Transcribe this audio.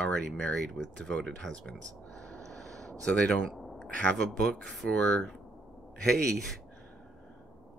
Already married with devoted husbands. So they don't have a book for, hey,